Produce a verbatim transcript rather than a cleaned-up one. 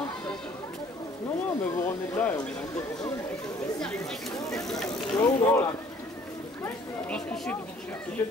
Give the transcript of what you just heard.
Non, non, mais vous revenez de là et on rentre. Tu vas où, grand, là?